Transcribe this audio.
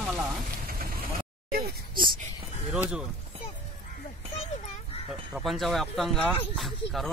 ఈరోజు ప్రపంచవ్యాప్తంగా కరోనా.